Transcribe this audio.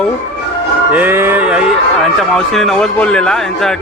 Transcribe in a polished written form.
हे यांच्या मावशीने नवस बोललेला यांच्यासाठी.